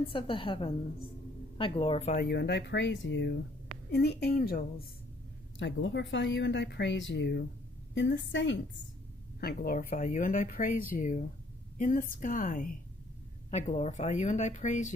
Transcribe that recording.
Of the heavens, I glorify you and I praise you. In the angels, I glorify you and I praise you. In the saints, I glorify you and I praise you. In the sky, I glorify you and I praise